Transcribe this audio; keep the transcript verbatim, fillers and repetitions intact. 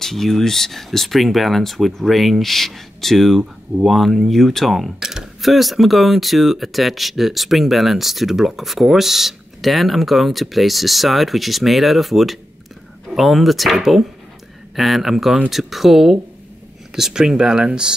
To use the spring balance with range to one Newton. First, I'm going to attach the spring balance to the block, of course. Then I'm going to place the side, which is made out of wood, on the table, and I'm going to pull the spring balance.